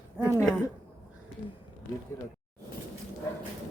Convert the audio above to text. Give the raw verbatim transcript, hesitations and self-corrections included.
Ana.